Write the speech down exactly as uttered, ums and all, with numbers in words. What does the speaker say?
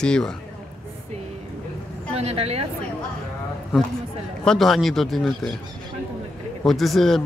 Sí. Bueno, en realidad sí. Todos muy celosos. ¿Cuántos añitos tiene usted? ¿Cuántos me cree que Usted se